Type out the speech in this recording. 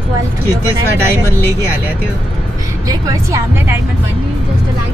के त्यसमा डायमन्ड लेखिहालेको थियो? लेखेपछि हामीलाई डायमन्ड भन्ने जस्तो लाग्यो।